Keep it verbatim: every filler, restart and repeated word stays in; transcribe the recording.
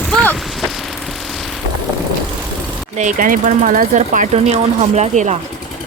बघ, एकाने पण मला जर पाठून येऊन हमला केला.